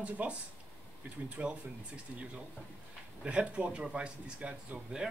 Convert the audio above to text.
Of us, between 12 and 16 years old. The headquarters of ICTScouts is over there.